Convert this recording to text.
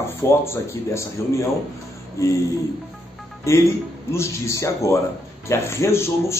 Fotos aqui dessa reunião e ele nos disse agora que a resolução